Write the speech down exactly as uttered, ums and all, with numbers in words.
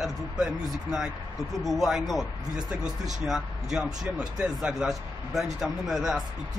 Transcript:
R W P Music Night do klubu Why Not dwudziestego stycznia, gdzie mam przyjemność też zagrać. Będzie tam numer raz i